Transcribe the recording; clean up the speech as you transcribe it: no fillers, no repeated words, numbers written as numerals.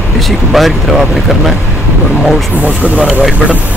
इसी को बाहर की तरफ आपने करना है और माउस को दोबारा राइट बटन।